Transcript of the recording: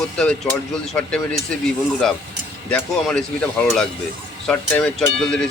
করতে হবে চটজলদি শর্ট টাইমের রেসিপি। বন্ধুরা দেখো, আমার রেসিপিটা ভালো লাগবে। শর্ট টাইমের চটজলদি।